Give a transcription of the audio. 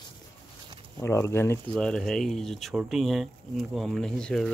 और ऑर्गेनिक तो ज़ाहिर है ही। जो छोटी हैं इनको हम नहीं छेड़।